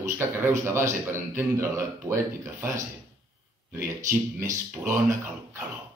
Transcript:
Buscar carreus de base per entendre la poètica fase. No hi ha xip més porona que el calor.